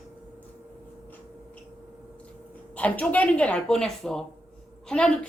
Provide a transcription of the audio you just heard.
반 쪼개는 게 날 뻔했어. 하나.